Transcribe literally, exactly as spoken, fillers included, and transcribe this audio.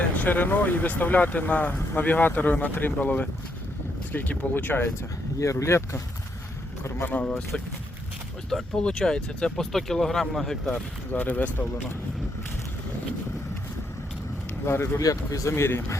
Ширину і виставляти на навігатору на Тримбелове, скільки виходить. Є рулетка корманова. Ось так. Ось так виходить. Це по сто кілограмів на гектар зараз виставлено. Зараз рулеткою заміряємо.